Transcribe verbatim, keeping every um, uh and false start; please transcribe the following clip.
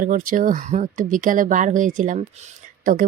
করছো, একটু বিকালে বার হয়েছিলাম তোকে।